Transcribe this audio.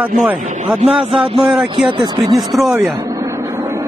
Одна за одной ракеты с Приднестровья.